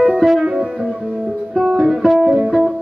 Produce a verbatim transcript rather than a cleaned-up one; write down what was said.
(no speech)